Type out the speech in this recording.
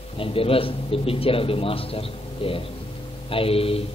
And there was the picture of the master there. I